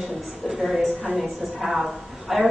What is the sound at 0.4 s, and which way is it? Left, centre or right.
Speech, centre.